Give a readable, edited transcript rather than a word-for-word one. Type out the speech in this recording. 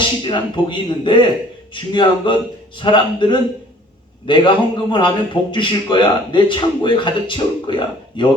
10이라는 복이 있는데 중요한 건 사람들은 내가 헌금을 하면 복 주실 거야. 내 창고에 가득 채울 거야.